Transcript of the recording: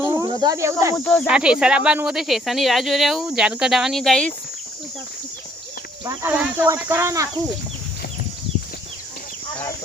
આ ઠેસર આવવાનું હતું, ઠેસરની રાહ જોઈ રહ્યું, જાન કઢાવવાની ગાઈસ. તો નાખું.